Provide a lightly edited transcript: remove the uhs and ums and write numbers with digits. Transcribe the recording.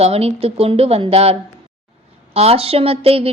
கவனித்துக் கொண்டு வந்தார். ஆசிரமத்தை.